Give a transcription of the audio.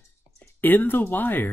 In The Wire,